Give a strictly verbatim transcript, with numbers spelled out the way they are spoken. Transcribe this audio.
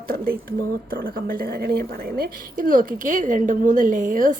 ഇത് മാത്രമുള്ള കമ്മലിന്റെ കാര്യമാണ് ഞാൻ പറയുന്നത്. ഇത് നോക്കിക്കേ, രണ്ട് മൂന്ന് ലെയേഴ്സ്.